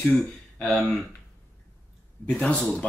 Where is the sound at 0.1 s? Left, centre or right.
Centre.